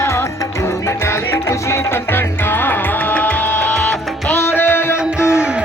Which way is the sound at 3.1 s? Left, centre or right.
Left.